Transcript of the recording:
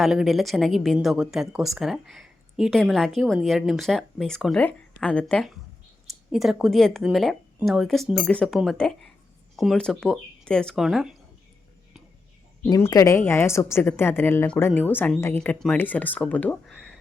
ಆಲೂಗಡ್ಡೆ ಎಲ್ಲ ಚೆನ್ನಾಗಿ ಬೆಂದೋಗುತ್ತೆ. ಅದಕ್ಕೋಸ್ಕರ ಈ ಟೈಮಲ್ಲಿ ಹಾಕಿ ಒಂದು 2 ನಿಮಿಷ ಬೇಯಿಸ್ಕೊಂಡ್ರೆ ಆಗುತ್ತೆ. ಈ ಥರ ಕುದಿ ಹತ್ತಿದ ಮೇಲೆ ನಾವು ಈಗ ನುಗ್ಗೆ ಸೊಪ್ಪು ಮತ್ತು ಕುಂಬಳ ಸೊಪ್ಪು ಸೇರಿಸ್ಕೊಳ್ಳೋಣ. ನಿಮ್ಮ ಕಡೆ ಯಾವ ಸೊಪ್ಪು ಸಿಗುತ್ತೆ ಅದನ್ನೆಲ್ಲ ಕೂಡ ನೀವು ಸಣ್ಣದಾಗಿ ಕಟ್ ಮಾಡಿ ಸೇರಿಸ್ಕೋಬೋದು.